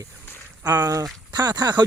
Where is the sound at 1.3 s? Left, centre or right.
Right.